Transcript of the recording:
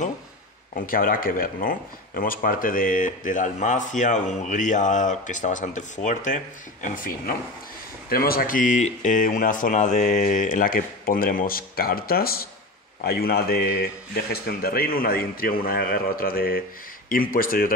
Aunque habrá que ver, ¿no? Vemos parte de Dalmacia, Hungría, que está bastante fuerte, en fin, ¿no? Tenemos aquí una zona en la que pondremos cartas. Hay una de gestión de reino, una de intriga, una de guerra, otra de impuestos y otra.